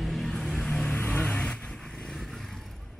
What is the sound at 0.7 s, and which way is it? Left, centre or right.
Vehicle, left.